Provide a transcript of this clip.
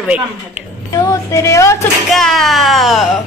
ओ तेरे ओ सुक्का।